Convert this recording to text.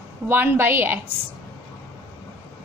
1 by x.